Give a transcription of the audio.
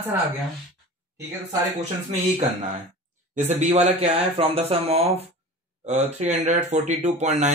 Answer आ गया। ठीक है, तो सारे क्वेश्चंस में यही करना है। जैसे बी वाला क्या है, from the sum of 342.9।